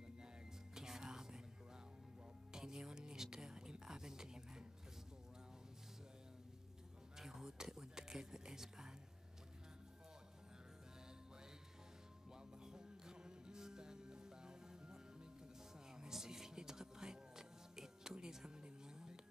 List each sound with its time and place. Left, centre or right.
0.7 s music: centre
2.5 s music: centre
7.2 s speech: centre
12.3 s music: centre